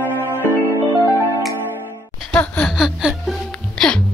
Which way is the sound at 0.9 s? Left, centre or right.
Right.